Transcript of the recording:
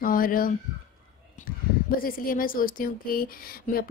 और बस इसलिए मैं सोचती हूँ कि मैं।